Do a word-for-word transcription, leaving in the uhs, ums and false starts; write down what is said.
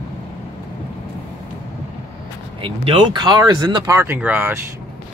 And no cars in the parking garage.